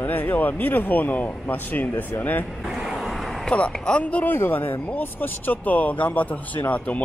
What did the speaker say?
ね。要は見る方のマシーンですよね。ただ、Android がね、もう少しちょっと頑張ってほしいなって思